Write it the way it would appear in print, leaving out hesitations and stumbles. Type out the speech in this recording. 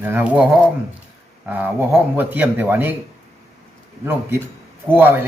นะครับ หัวหอม หัวเทียม แต่ว่านี่ หลวงกิจคั่วไป